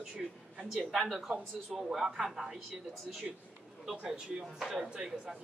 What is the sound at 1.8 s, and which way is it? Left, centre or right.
A man's voice, centre.